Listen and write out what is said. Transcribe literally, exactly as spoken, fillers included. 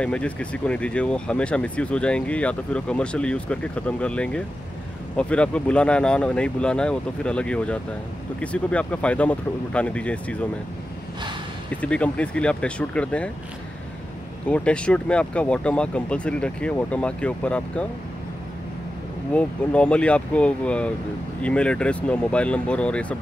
Images किसी को नहीं दीजिए, वो हमेशा मिसयूज़ हो जाएंगी या तो फिर वो कमर्शियल यूज़ करके ख़त्म कर लेंगे और फिर आपको बुलाना है ना नहीं बुलाना है वो तो फिर अलग ही हो जाता है। तो किसी को भी आपका फ़ायदा मत उठाने दीजिए इस चीज़ों में। किसी भी कंपनीज़ के लिए आप टेस्ट शूट करते हैं तो वो टेस्ट शूट में आपका water mark compulsory रखिए। वाटर मार्क के ऊपर आपका वो नॉर्मली आपको email address, mobile number और ये सब।